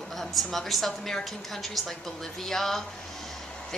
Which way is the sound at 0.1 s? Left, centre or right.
Centre.